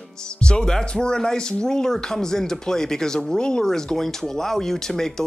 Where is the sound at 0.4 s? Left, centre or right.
Centre.